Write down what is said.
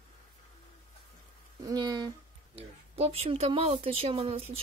Не. В общем-то, мало-то чем она отличается.